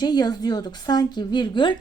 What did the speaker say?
Yazıyorduk. Sanki virgül.